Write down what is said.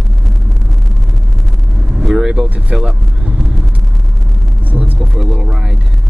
We were able to fill up. So let's go for a little ride.